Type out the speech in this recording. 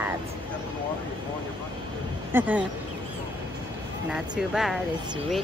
Not too bad. It's really